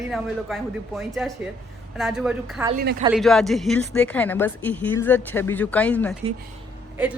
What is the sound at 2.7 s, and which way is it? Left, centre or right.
Speech, right.